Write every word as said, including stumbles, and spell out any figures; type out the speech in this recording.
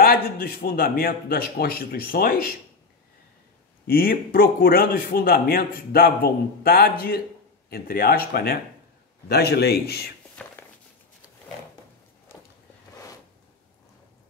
Dos fundamentos das constituições e procurando os fundamentos da vontade, entre aspas, né, das leis.